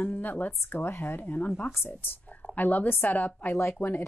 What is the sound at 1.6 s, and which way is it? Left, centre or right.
Speech, left.